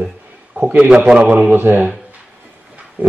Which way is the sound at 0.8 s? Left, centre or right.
Right.